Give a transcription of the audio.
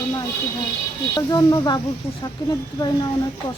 না আইছি ভাই। এর জন্য বাবুর পোশাক কিনে দিতে পারি না, অনেক কষ্ট।